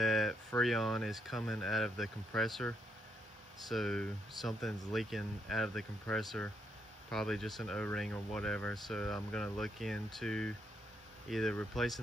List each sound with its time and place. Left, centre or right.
0.0 s speech: centre